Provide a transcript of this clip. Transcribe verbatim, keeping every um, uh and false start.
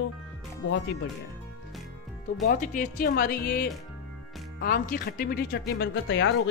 बहुत ही बढ़िया है। तो बहुत ही टेस्टी हमारी ये आम की खट्टी मीठी चटनी बनकर तैयार हो गई।